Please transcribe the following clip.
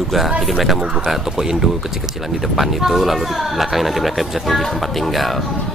Juga. Jadi mereka mau buka toko Indo kecil-kecilan di depan itu, lalu di belakangnya nanti mereka bisa menjadi tempat tinggal.